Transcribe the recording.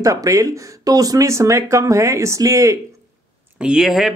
अप्रैल, तो उसमें समय कम है, इसलिए यह